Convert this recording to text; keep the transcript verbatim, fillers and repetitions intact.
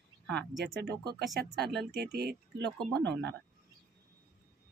हां, ज्याचं डोकं कशात चालेल ते ते लोक बनवणार.